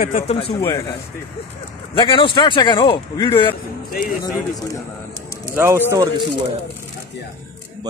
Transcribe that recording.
ته تم څه ووایه ځکه نو سټارټ شه که نو ویډیو یار. زه اوس ته ورکې څه ووایه.